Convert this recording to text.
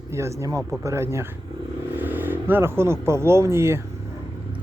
Я знімав попередніх на рахунок павловнії.